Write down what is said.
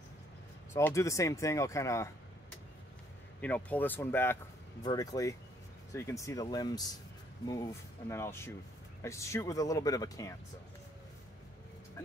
So I'll do the same thing. I'll kind of, you know, pull this one back vertically so you can see the limbs move, and then I'll shoot. I shoot with a little bit of a cant, so.